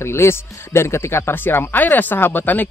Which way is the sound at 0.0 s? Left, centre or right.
Left.